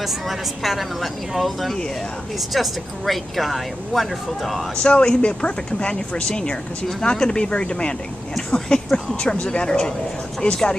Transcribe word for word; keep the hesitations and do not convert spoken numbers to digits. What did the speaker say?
Us and let us pet him and let me hold him. Yeah. He's just a great guy, a wonderful dog. So he'd be a perfect companion for a senior because he's not going to be very demanding, you know, in terms of energy. He's got to